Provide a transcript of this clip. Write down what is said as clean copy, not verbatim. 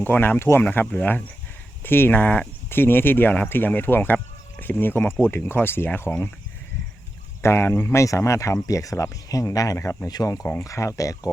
ก็น้ำท่วมนะครับ เหลือ ที่นาที่นี้ที่เดียวนะครับ ที่ยังไม่ท่วมครับคลิปนี้ก็มาพูดถึงข้อเสียของ การไม่สามารถทำเปียกสลับแห้งได้นะครับ ในช่วงของข้าวแตกกอ